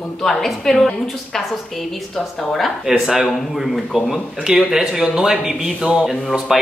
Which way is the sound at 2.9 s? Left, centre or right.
Centre.